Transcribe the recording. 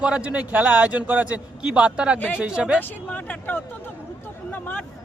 করার জন্য এই খেলা আয়োজন করা হচ্ছে, কি বার্তা রাখবেন সেই হিসাবে? চৌরাশির মাঠ একটা অত্যন্ত গুরুত্বপূর্ণ মাঠ।